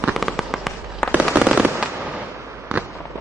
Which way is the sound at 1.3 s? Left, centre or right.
Centre.